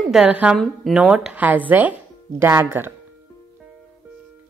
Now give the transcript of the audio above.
Dirham note has a dagger.